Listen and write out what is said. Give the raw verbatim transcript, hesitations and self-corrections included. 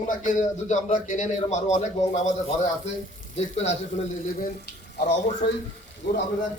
বকনা কিনে যদি আমরা কেনেন, এরকম আরো অনেক বকনা আমাদের ঘরে আছে, দেখবেন, আসে শুনে নেবেন। আর অবশ্যই গরু আপনারা।